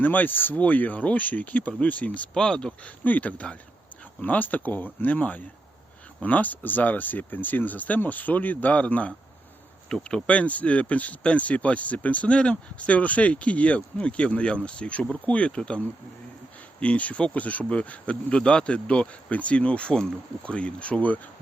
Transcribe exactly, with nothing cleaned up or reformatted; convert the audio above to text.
Вони мають свої гроші, які передаються їм в спадок, ну і так далі. У нас такого немає. У нас зараз є пенсійна система солідарна. Тобто пенсії, пенсії платяться пенсіонерам з тих грошей, які є, ну, які є в наявності. Якщо бракує, то там інші фокуси, щоб додати до пенсійного фонду України, щоб.